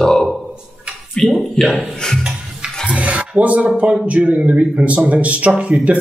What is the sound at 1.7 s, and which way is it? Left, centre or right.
Speech, centre.